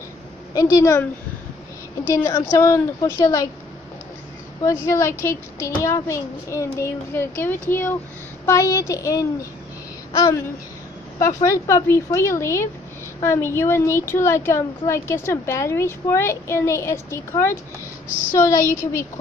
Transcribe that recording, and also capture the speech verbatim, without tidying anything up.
And then um, and then um, someone was gonna like was gonna like take the thingy off, and, and they were gonna give it to you, buy it, and um, but first, but before you leave, um, you will need to like um like get some batteries for it and a S D card so that you can record.